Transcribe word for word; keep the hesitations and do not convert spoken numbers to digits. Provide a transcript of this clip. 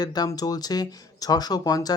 দাম চলছে ছশো পঞ্চাশ।